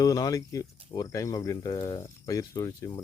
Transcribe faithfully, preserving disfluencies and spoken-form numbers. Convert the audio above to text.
இருபது நாளைக்கு ஒரு டைம் அப்படின்ற பயிர் சுழற்சி முறை.